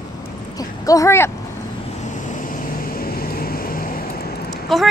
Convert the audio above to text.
Okay, go hurry up. Go hurry.